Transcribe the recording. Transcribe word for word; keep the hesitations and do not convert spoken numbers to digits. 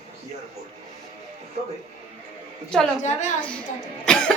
কি আর বলবো, তবে চলো। যাবে আসবে তাড়াতাড়ি।